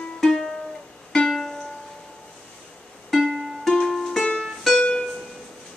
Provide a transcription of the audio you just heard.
(no speech)